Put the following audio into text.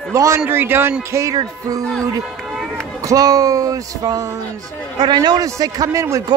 Laundry done, catered food, clothes, phones. But I noticed they come in with